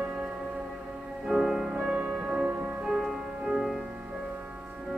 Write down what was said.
(no speech)